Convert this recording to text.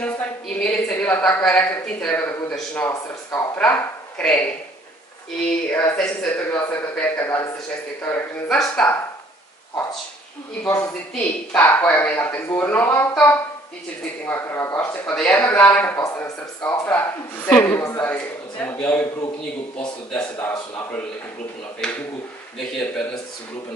I Milica je bila ta koja je rekla: "Ti treba da budeš nova srpska opera, kreni." I sećam se da je to bila Sveta Petka, 26. oktobra, kažem: "Znaš šta? Hoću. I pošto si ti ta koja me, jel te, gurnula u to, ti ćeš biti moja prva gošća, pa da jednog dana kad postanem srpska opera, se setimo u stvari." Kad sam objavio prvu knjigu, posle 10 dana su napravili neku grupu na Facebooku, 2015. su grupe.